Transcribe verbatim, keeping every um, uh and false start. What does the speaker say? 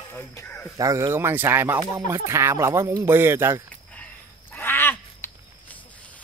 Trời ơi, ông ăn xài mà ông ông hít hà ông là ông uống bia trời. À.